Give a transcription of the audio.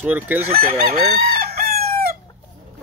Suero Kelso que grabé.